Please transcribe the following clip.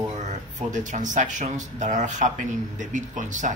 For the transactions that are happening in the Bitcoin side.